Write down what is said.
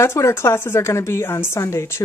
That's what our classes are going to be on Sunday, too.